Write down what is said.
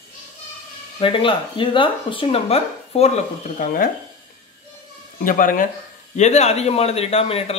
ரைட்டுங்களா? இதுதான் question number 4ல் கொடுத்துருக்காங்க. இங்கே பாருங்கள், எது அதிகமானது டினாமினேட்டரில்?